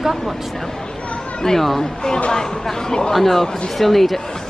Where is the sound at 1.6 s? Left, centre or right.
Centre.